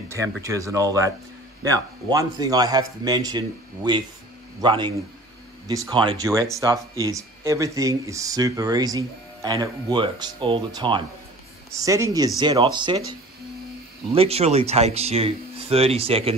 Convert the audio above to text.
Temperatures and all that. Now, one thing I have to mention with running this kind of Duette stuff is everything is super easy and it works all the time. Setting your Z offset literally takes you 30 seconds.